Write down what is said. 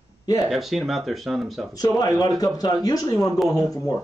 Yeah. I've seen him out there sunning himself. So I a couple times. Usually when I'm going home from work.